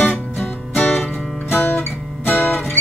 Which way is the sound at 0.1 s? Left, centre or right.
Left.